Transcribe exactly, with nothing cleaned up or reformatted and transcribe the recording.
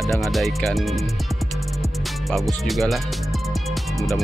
Kadang ada ikan bagus juga lah. Mudah.